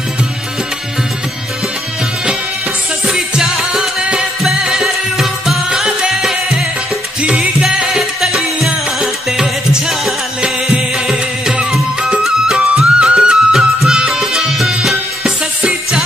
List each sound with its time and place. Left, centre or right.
3.1 s music: centre
7.2 s music: right
11.7 s music: centre